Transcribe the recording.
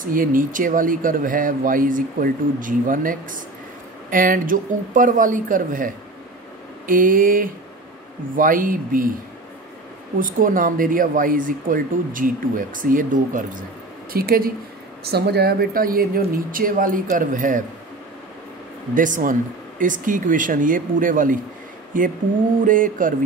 ये नीचे वाली कर्व है y is equal to g1x, and जो ऊपर वाली कर्व है a y b, उसको नाम दे दिया y is equal to g2x। ये दो कर्व्स हैं, ठीक है जी, समझ आया बेटा। ये जो नीचे वाली कर्व है this one, इसकी इक्वेशन, ये पूरे वाली, ये पूरे कर्व।